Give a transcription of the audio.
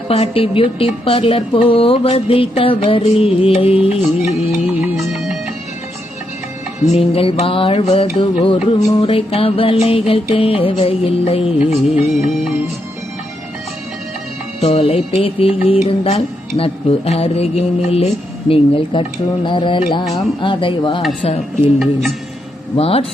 பாட்டி beauty parlour போவதில் தவறில்லை. நீங்கள் வாழ்வது ஒரு முறை, கவலைகள் தேவையில்லை. தொலைபேசி இருந்தால் நட்பு அருகினிலே, நீங்கள் கற்றுணரலாம் அதை வாட்ஸ்அப்பிலே.